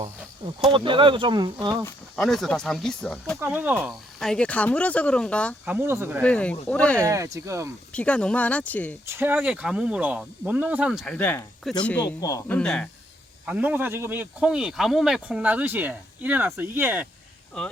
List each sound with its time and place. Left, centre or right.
0.7 s speech: centre
1.8 s speech: centre
5.6 s speech: centre
6.2 s speech: centre
7.0 s speech: centre
7.9 s speech: centre
9.0 s speech: centre